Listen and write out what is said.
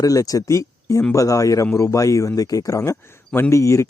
6,80,000 ரூபாய் வந்து கேட்குறாங்க. வண்டி இருக்க.